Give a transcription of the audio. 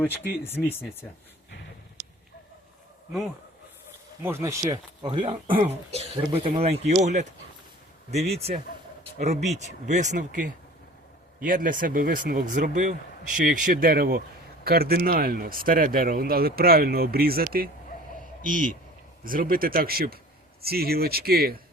Гілочки зміцняться. Ну, можна ще зробити маленький огляд. Дивіться, робіть висновки. Я для себе висновок зробив, що якщо дерево кардинально, старе дерево, але правильно обрізати і зробити так, щоб ці гілочки.